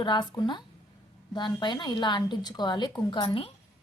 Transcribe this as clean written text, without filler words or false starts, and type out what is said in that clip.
రాసుకున్న దానిపైన ఇలా అంటించుకోవాలి కుంకాన్ని.